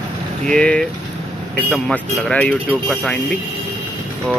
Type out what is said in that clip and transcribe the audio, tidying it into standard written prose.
ये एकदम मस्त लग रहा है यूट्यूब का साइन भी। और।